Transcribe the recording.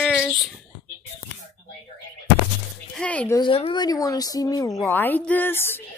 Hey, does everybody want to see me ride this?